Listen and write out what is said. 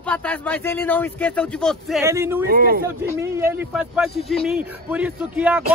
Pra trás, mas ele não esqueceu de você. Ele não esqueceu de mim, ele faz parte de mim. Por isso que agora.